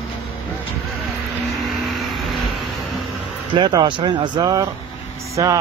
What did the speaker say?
23 آذار الساعة.